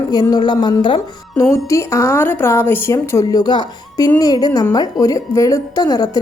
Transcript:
എന്നുള്ള മന്ത്രം 106 പ്രാവശ്യം ചൊല്ലുക. പിന്നീട് നമ്മൾ ഒരു വെളുത്ത നിറത്തിൽ.